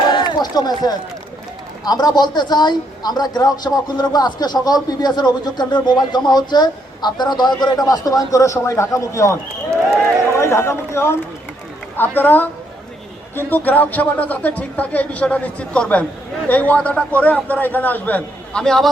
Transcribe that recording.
স্পষ্ট মেসেজ আমরা বলতে চাই, আমরা গ্রাহক সেবা কেন্দ্র আজকে সকল পিবিএস এর অভিযোগ কেন্দ্রের মোবাইল জমা হচ্ছে, আপনারা দয়া করে এটা বাস্তবায়ন করে সবাই ঢাকামুখী হন, সবাই ঢাকামুখী হন। আপনারা কিন্তু গ্রাহক সেবাটা যাতে ঠিক থাকে এই বিষয়টা নিশ্চিত করবেন। এই ওয়াদাটা করে আপনারা এখানে আসবেন। আমি আবার।